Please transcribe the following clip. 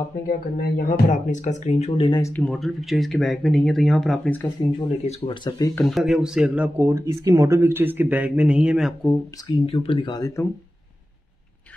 आपने क्या करना है, यहाँ पर आपने इसका स्क्रीनशॉट लेना है। इसकी मॉडल पिक्चर इसके बैग में नहीं है तो यहाँ पर आपने इसका स्क्रीनशॉट लेके इसको व्हाट्सएप पे कन्फर्म गया। उससे अगला कोड, इसकी मॉडल पिक्चर इसके बैग में नहीं है, मैं आपको स्क्रीन के ऊपर दिखा देता हूँ।